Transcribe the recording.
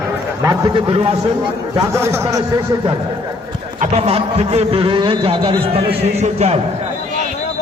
মাঠ থেকে বেরোয় আসেন, যার যার স্থানে শেষ হয়ে যান। আপনার মাঠ থেকে বেরোয় যার যার স্থানে শেষ হয়ে যান।